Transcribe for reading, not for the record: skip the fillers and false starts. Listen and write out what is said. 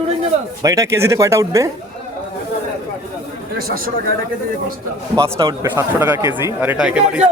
ভাই, এটা কেজিতে কয়টা উঠবে? 700 টাকা, এটা কেজি। পাঁচটা উঠবে, 700 টাকা কেজি। আর এটা একেবারে।